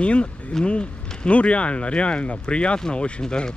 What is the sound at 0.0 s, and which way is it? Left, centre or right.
Speech, left.